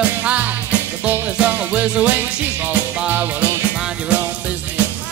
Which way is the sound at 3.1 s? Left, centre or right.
Right.